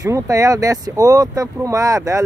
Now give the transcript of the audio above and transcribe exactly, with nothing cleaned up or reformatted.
Junta ela, desce outra prumada.